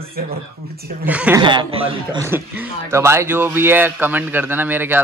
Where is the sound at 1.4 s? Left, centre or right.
Centre.